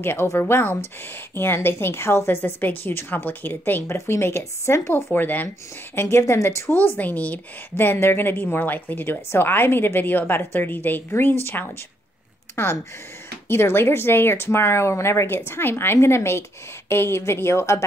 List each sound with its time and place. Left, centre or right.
0.0 s a woman's voice: left
3.8 s a woman's voice: left
5.1 s a woman's voice: left
5.9 s a woman's voice: left
7.7 s a woman's voice: left